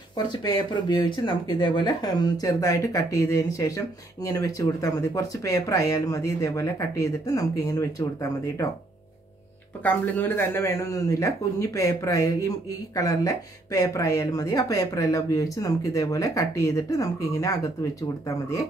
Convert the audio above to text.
കുറച്ച് പേപ്പർ ഉപയോഗിച്ച് നമുക്ക് ഇതേപോലെ ചെറുതായിട്ട് കട്ട് ചെയ്തതിന് ശേഷം ഇങ്ങനെ വെച്ച് കൊടുത്താൽ മതി. കുറച്ച് പേപ്പർ ആയാലും മതി. ഇതേപോലെ കട്ട് ചെയ്തിട്ട് നമുക്കിങ്ങനെ വെച്ച് കൊടുത്താൽ മതി കേട്ടോ. ഇപ്പോൾ കമ്പിളി നൂല് തന്നെ വേണമെന്നൊന്നുമില്ല, കുഞ്ഞ് പേപ്പറായ ഈ കളറിലെ പേപ്പറായാലും മതി. ആ പേപ്പറെല്ലാം ഉപയോഗിച്ച് നമുക്ക് ഇതേപോലെ കട്ട് ചെയ്തിട്ട് നമുക്കിങ്ങനെ അകത്ത് വെച്ച് കൊടുത്താൽ മതി.